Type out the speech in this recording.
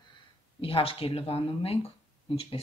Իհարկե լվանում ենք, ինչպես։